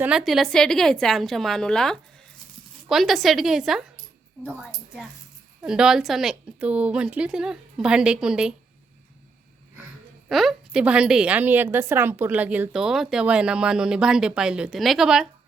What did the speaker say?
ना तिला सेट घ्यायचा आहे आमच्या मानूला. कोणता सेट घ्यायचा? डॉलचा नाही, तू म्हटली होती ना भांडे कुंडे. हं? ते भांडे आम्ही एकदा श्रामपूरला गेलतो तेव्हा आहे ना मानूने भांडे पाहिले होते, नाही का बाळ?